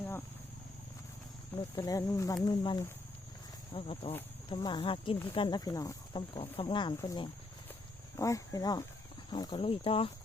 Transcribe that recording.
เนาะ รถก็แล้วนุ่นมันนุ่นมัน เขาก็ตอกทำมาหากินคือกันนะพี่น้องทำกอกทำงานคนเนี่ย โอ้ยพี่น้องเขาก็ลุยต่อ